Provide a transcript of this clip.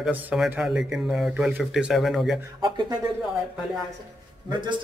का समय था, लेकिन 12:57 हो गया। आप कितने देर पहले आए सर? मैं जस्ट।